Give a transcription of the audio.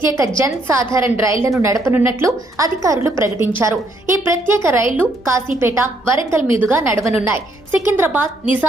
ప్రత్యేక జన్ సాధారణ్ రైళ్లను నడపనున్నట్లు అధికారులు ప్రకటించారు. ఈ ప్రత్యేక రైళ్లు కాశీపేట, వరంగల్ మీదుగా నడవనున్నాయి. సికింద్రాబాద్,